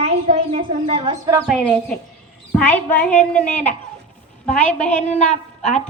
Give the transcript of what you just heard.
નાહી ધોઈને સુંદર વસ્ત્રો પહેરે છે. ભાઈ બહેનના હાથ.